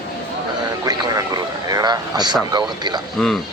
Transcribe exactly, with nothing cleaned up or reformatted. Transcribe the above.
ఆ, గుడికి పోయినా గురువు గారు. ఇక్కడ? అస్సాం. గౌహతిలా. ఉమ్.